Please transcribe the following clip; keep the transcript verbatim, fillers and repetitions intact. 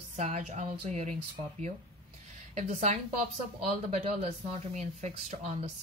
Sag. I'm also hearing Scorpio. If the sign pops up, all the better. Let's not remain fixed on the